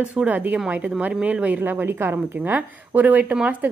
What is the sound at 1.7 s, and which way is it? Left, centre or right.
A woman's voice, right.